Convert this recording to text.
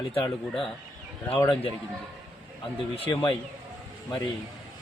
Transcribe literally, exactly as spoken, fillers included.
ఫలితాలు కూడా రావడం జరిగింది. అందు విషయమై మరి.